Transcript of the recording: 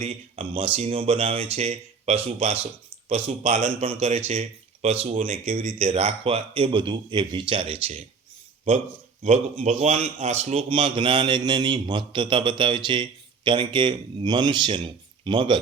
આ મશીનો બનાવે છે, પશુપાલન પણ કરે છે, પશુઓને કેવી રીતે રાખવા એ બધું એ વિચારે છે. ભગવાન આ શ્લોકમાં જ્ઞાન યજ્ઞની મહત્વતા બતાવે છે, કારણ કે મનુષ્યનું મગજ.